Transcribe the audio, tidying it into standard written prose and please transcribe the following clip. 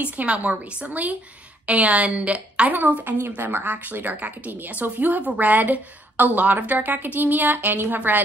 These came out more recently, and I don't know if any of them are actually Dark Academia. So if you have read a lot of Dark Academia and you have read